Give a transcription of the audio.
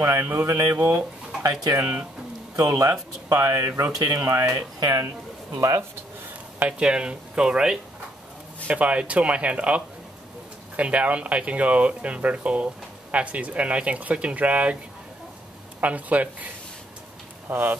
When I move Enable, I can go left by rotating my hand left. I can go right. If I tilt my hand up and down, I can go in vertical axes, and I can click and drag, unclick.